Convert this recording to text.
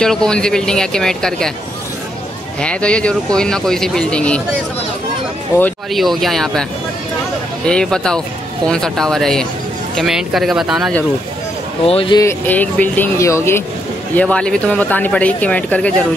चलो कौन सी बिल्डिंग है कमेंट करके, है तो ये जरूर कोई ना कोई सी बिल्डिंग ही। और ये हो गया यहाँ पे, ये भी बताओ कौन सा टावर है ये, कमेंट करके बताना ज़रूर। और ये एक बिल्डिंग ये होगी, ये वाली भी तुम्हें बतानी पड़ेगी, कमेंट करके ज़रूर।